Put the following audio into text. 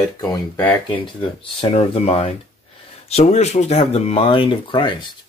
Going back into the center of the mind. So we are supposed to have the mind of Christ.